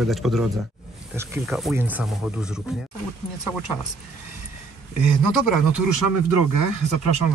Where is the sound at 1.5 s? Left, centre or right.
Centre.